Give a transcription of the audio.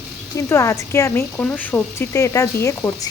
কিন্তু আজকে আমি কোনো সবজিতে এটা দিয়ে করছি।